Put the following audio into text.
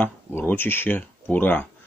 Урочище Пура.